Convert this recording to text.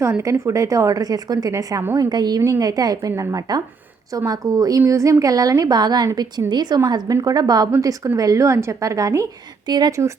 So అందుకని food అయితే order చేసుకొని తినేసాము. ఇంకా ఈవినింగ్ అయితే అయిపోయిందనమాట. సో మాకు ఈ మ్యూజియంకి వెళ్ళాలని బాగా అనిపించింది. సో మా హస్బెండ్ కూడా బాబుని తీసుకుని వెళ్ళు అని చెప్పారు, కానీ తీరా చూస్తే.